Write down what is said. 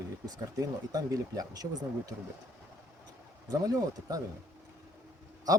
якусь картину, і там білі плями. Що ви з ними будете робити? Замальовувати, правильно?